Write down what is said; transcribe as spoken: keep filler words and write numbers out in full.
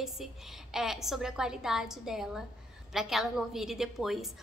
Esse, é, sobre a qualidade dela, pra que ela não vire depois.